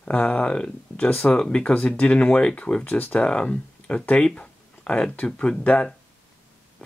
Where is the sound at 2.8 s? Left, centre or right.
Left.